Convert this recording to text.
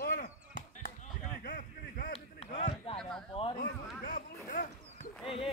Bora! Fica ligado, fica ligado, fica ligado. Bora, bora. Vamos ligar, vamos ligar. Ei, ei.